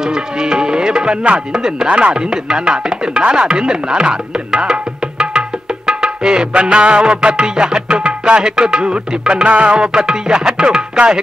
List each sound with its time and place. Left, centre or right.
0.0 s tabla: centre
1.5 s speech: centre
1.9 s chopping: right
5.9 s music: centre
8.4 s chopping: centre